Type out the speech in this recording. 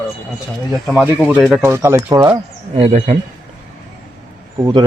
আচ্ছা, এই যে একটা মাদি কবুতর, এটা কালেক্ট করা। এই দেখেন কবুতরের।